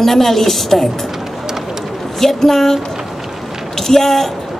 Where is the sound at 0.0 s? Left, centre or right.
Centre.